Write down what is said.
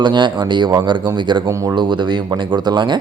இல்லைங்க. வண்டியை வாங்குறதுக்கும் விற்கிறக்கும் முழு உதவியும் பண்ணி கொடுத்துடலாங்க.